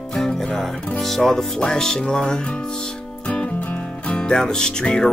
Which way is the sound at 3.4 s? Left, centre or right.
Left.